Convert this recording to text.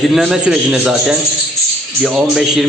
Dinlenme sürecinde zaten bir 15-20.